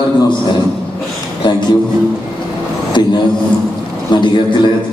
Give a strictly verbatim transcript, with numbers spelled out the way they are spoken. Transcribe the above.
എല്ലാവർക്കും നമസ്കാരം. Thank you. പിന്നെ നടികർ തിലകത്തിൽ.